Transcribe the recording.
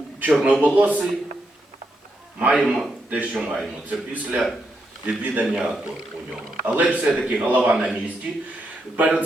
Чорноволосий, маємо те, що маємо. Це після відвідання АТО у нього. Але все-таки голова на місці. Перед